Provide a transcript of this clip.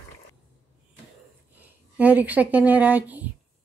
Έριξα και νεράκι.